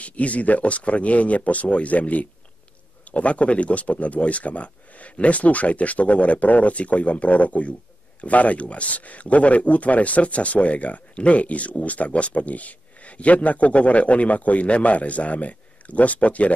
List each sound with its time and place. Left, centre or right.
0.0 s speech: left